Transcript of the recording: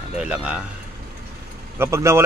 Dahil lang ah. Kapag nawala